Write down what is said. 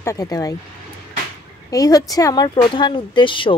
খেতে পাই। এই হচ্ছে আমার প্রধান উদ্দেশ্য।